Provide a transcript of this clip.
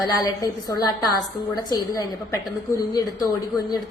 ലാലേട്ടന്റെ എപ്പിസോഡിൽ ആ ടാസ്കും കൂടെ ചെയ്ത് കഴിഞ്ഞപ്പോൾ പെട്ടെന്ന് കുനിഞ്ഞെടുത്ത് ഓടി കുനിഞ്ഞെടുത്ത്.